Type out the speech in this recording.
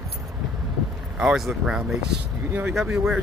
I always look around, make you know, you gotta be aware of